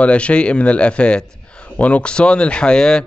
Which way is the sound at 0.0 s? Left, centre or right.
Left.